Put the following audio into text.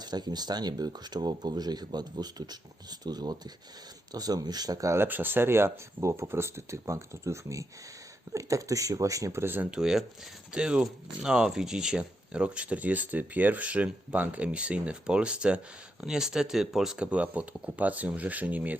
W takim stanie były, kosztował powyżej chyba 200 czy 100 zł. To są już taka lepsza seria, było po prostu tych banknotów mniej. No i tak to się właśnie prezentuje. Tył, no widzicie, rok 41, bank emisyjny w Polsce. No niestety Polska była pod okupacją Rzeszy Niemieckiej.